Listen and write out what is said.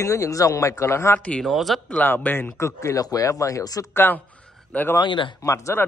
Những dòng mạch Class H thì nó rất là bền, cực kỳ là khỏe và hiệu suất cao. Đây các bác như này, mặt rất là.